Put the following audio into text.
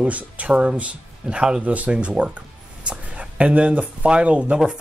Those terms and how did those things work? And then the final number